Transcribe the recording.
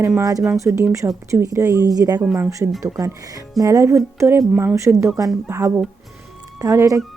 মাছ, মাংস, ডিম সব কিছু বিক্রি হয়। এই যে দেখো মাংসের দোকান, মেলার ভিতরে মাংসের দোকান, ভাবো তাহলে এটা।